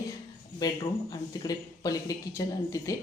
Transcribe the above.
Bedroom आणि तिकडे पलीकडे किचन आणि तिथे.